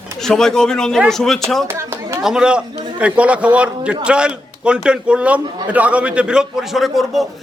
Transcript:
সবাইকে অভিনন্দন ও শুভেচ্ছা। আমরা এই কলা খাওয়ার যে ট্রায়াল কন্টেন্ট করলাম, এটা আগামীতে বৃহৎ পরিসরে করব।